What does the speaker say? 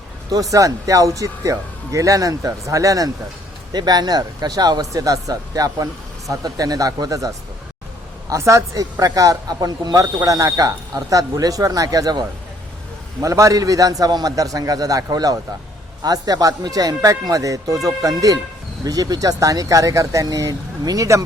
तो सण, ते औचित्य गेल्यानंतर, झाल्यानंतर ते बॅनर कशा अवस्थेत असतात ते आपण सातत्याने दाखवतच असतो. असाच एक प्रकार आपण कुंभार तुकडा नाका अर्थात भुलेश्वर नाक्याजवळ मलबार हिल विधानसभा मतदारसंघाचा दाखवला होता. आज त्या बातमीच्या इम्पॅक्टमध्ये तो जो कंदील बीजेपीच्या स्थानिक कार्यकर्त्यांनी मिनी.